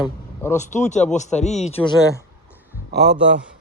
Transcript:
Ростуть або старіють уже. Ада.